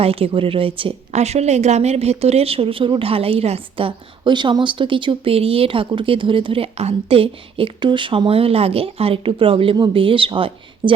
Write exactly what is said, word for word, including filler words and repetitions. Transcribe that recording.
বাইকে করে রয়েছে। আসলে গ্রামের ভেতরের সরু সরু ঢালাই রাস্তা, ওই সমস্ত কিছু পেরিয়ে ঠাকুরকে ধরে ধরে আনতে একটু সময়ও লাগে আর একটু প্রবলেমও বেশ হয়।